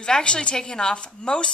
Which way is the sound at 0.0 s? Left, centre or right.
Centre.